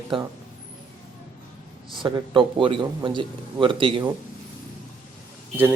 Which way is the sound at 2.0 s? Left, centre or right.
Centre.